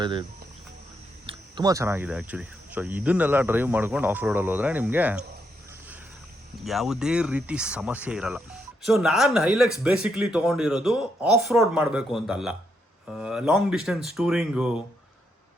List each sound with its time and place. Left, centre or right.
0.0 s speech: centre
1.3 s speech: centre
6.6 s speech: centre